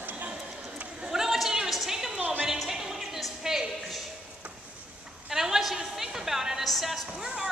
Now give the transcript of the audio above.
What I want you to do is take a moment and take a look at this page. And I want you to think about and assess where are